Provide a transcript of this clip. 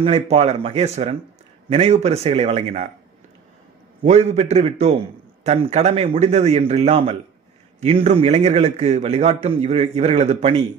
ஒருங்கிணைப்பாளர் மகேஸ்வரன் நினைவு பரிசுகளை வழங்கினார். ஓய்வு பெற்று விட்டோம், தன் கடமை முடிந்தது என்றில்லாமல் இன்றும் இளைஞர்களுக்கு வழிகாட்டும் இவர்களது பணி.